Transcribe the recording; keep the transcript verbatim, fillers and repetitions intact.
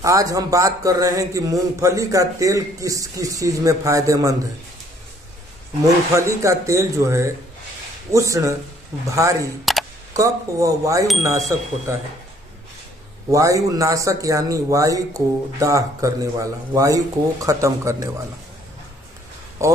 आज हम बात कर रहे हैं कि मूंगफली का तेल किस किस चीज़ में फायदेमंद है। मूंगफली का तेल जो है उष्ण, भारी, कफ व वायुनाशक होता है। वायुनाशक यानी वायु को दाह करने वाला, वायु को खत्म करने वाला। और।